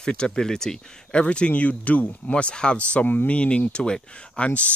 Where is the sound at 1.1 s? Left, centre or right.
Left.